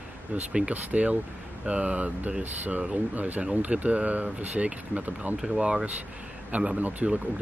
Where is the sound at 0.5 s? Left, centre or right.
Right.